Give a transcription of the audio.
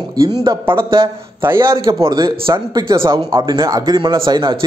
இந்த படத்தை தயாரிக்க போகிறது சன் பிக்சர்ஸ் ஆகும் அப்படின்னு அக்ரிமெண்ட்ல சைன் ஆச்சு.